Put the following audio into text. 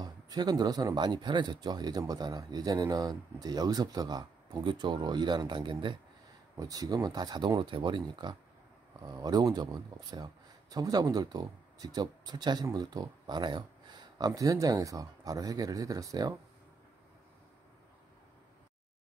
최근 들어서는 많이 편해졌죠. 예전보다는. 예전에는 이제 여기서부터가 본격적으로 일하는 단계인데 뭐 지금은 다 자동으로 돼버리니까 어려운 점은 없어요. 초보자분들도 직접 설치하시는 분들도 많아요. 아무튼 현장에서 바로 해결을 해드렸어요.